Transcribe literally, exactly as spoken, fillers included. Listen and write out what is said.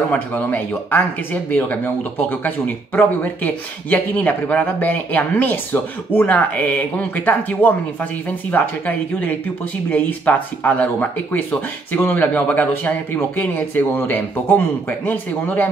Roma ha giocato meglio, anche se è vero che abbiamo avuto poche occasioni proprio perché Iachini l'ha preparata bene e ha messo una, eh, comunque tanti uomini in fase difensiva a cercare di chiudere il più possibile gli spazi alla Roma, e questo secondo me l'abbiamo pagato sia nel primo che nel secondo tempo. Comunque nel secondo tempo